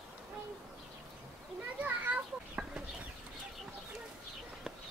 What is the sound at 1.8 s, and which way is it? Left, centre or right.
Children playing, centre.